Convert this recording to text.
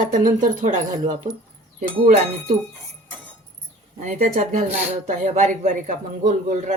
आता नंतर थोडा घालू आपण हे गूळ आणि तूप, आणि त्याच्यात घालणार होता हे बारीक बारीक आपण गोल गोल.